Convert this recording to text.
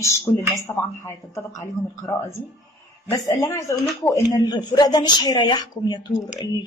مش كل الناس طبعا هتنطبق عليهم القراءة دي، بس اللي أنا عايزه أقول لكم ان الفراق ده مش هيريحكم يا تور.